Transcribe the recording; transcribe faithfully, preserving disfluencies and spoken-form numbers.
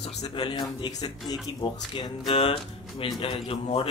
सबसे पहले हम देख सकते हैं कि बॉक्स के अंदर मिलता है जो मॉडल।